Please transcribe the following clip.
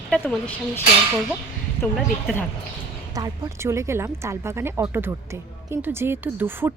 তোমাদের সঙ্গে শেয়ার করব, তোমরা দেখতে থাকো। তারপর চলে গেলাম তালবাগানে অটো ধরতে, কিন্তু যেহেতু দুপুর